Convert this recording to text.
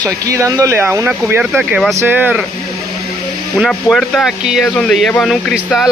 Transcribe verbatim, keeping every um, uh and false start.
Aquí dándole a una cubierta que va a ser una puerta. Aquí es donde llevan un cristal.